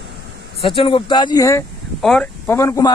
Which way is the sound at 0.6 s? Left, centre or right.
Left.